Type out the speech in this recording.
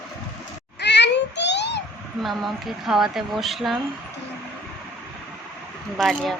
মামাকে খাওয়াতে বসলাম। বাজে।